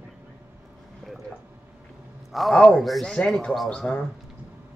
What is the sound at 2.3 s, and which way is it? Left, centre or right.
A man's voice, centre.